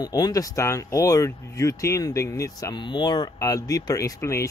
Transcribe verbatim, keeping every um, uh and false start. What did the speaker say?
Understand or you think they needs a more a deeper explanation.